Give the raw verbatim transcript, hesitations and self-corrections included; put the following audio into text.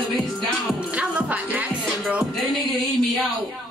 Bitch down. And I love her accent, bro. That nigga eat me out.